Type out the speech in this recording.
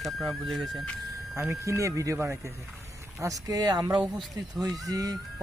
আপনারা বুঝে গেছেন আমি কি নিয়ে ভিডিও বানাইতেছি। আজকে আমরা উপস্থিত হয়েছি।